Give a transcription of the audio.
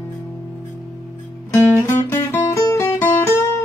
(no speech)